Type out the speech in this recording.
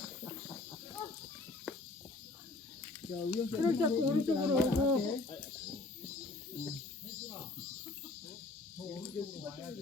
자, 우영 씨. 트럭 잡고 오른쪽으로 오고.